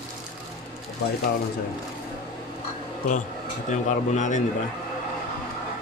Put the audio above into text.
Papakita ko lang sa'yo. Ito yung carbon natin, di ba?